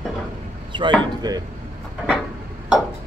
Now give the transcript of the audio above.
Straight into there.